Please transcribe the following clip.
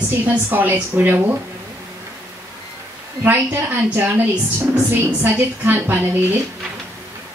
Stephen's College, Uzhavoor. Writer and journalist Shri Sajid Khan Panavelil.